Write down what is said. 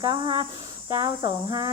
95 925